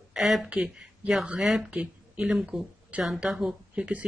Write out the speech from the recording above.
ऐब के या गैब के इल्म को जानता हो या किसी।